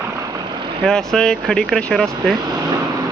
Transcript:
हे असं एक खडी क्रशर असते.